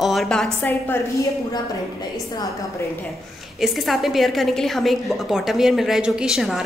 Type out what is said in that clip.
और back side पर भी ये पूरा प्रिंट है, इस तरह का प्रिंट है। इसके साथ में पेयर करने के लिए हमें एक बॉटम वेयर मिल रहा है जो कि शरारा।